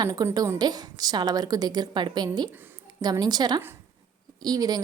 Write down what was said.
అనుకుంటూ ఉంటే చాలా వరకు దగ్గరకు పడిపోయింది. గమనించారా? ఈ విధంగా.